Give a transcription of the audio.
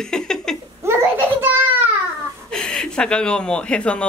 抜けてきた。逆子もへその。